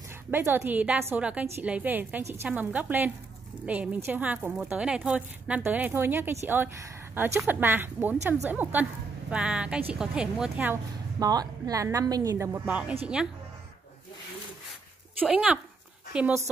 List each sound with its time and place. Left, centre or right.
0.3 s a woman's voice: right
2.2 s a woman's voice: right
2.5 s a woman's voice: right
9.3 s speech: centre
10.5 s a woman's voice: right
11.1 s a woman's voice: right
12.6 s speech: centre
15.2 s a woman's voice: centre